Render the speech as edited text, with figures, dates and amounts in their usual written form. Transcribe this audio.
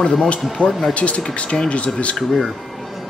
One of the most important artistic exchanges of his career.